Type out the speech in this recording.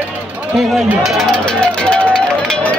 To'g'aydi.